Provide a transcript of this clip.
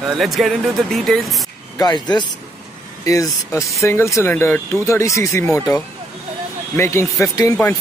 Let's get into the details. Guys, this is a single cylinder 230cc motor making 15.5